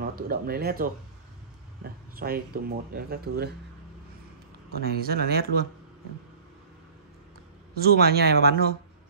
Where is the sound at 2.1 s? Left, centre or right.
Right.